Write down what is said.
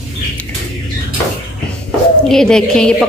ये देखें, ये।